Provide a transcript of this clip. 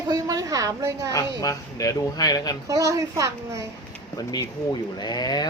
เขายังไม่ได้ถามเลยไง อ่ะมาเดี๋ยวดูให้แล้วกัน เขาเล่าให้ฟังไง มันมีคู่อยู่แล้ว